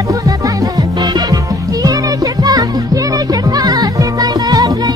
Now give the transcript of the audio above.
እውነት አይመስለኝ የኔ ሸጋ የኔ ሸጋ እንዴት አይመስለኝ።